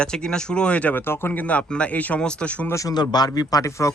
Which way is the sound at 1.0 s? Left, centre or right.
Left.